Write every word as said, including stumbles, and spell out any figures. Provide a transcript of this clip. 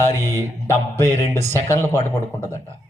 డెబ్బై రెండు సెకండ్ల పాటు పడుకుంటుందట.